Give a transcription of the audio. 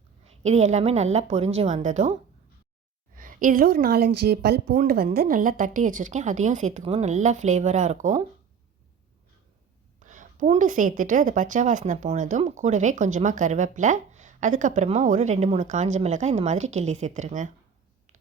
இது எல்லாமே நல்லா பொரிஞ்சு வந்ததும் இதில் ஒரு 4-5 பல் பூண்டு வந்து நல்லா தட்டி வச்சுருக்கேன், அதையும் சேர்த்துக்கோங்க. நல்லா ஃப்ளேவராக இருக்கும். பூண்டு சேர்த்துட்டு அது பச்சை வாசனை போனதும் கூடவே கொஞ்சமாக கருவேப்பிலை, அதுக்கப்புறமா ஒரு 2-3 காஞ்ச மிளகாய் இந்த மாதிரி கிள்ளி சேர்த்துருங்க.